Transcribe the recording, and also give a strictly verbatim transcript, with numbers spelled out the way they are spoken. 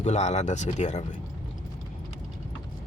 এগুলো আলাদা সৌদি আরবে।